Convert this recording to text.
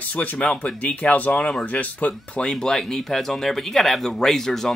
Switch them out and put decals on them, or just put plain black knee pads on there. But you got to have the razors on